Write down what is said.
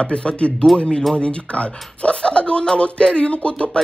A pessoa ter 2 milhões dentro de casa. Só se ela ganhou na loteria e não contou pra